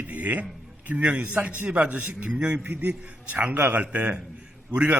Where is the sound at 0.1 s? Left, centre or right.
Right.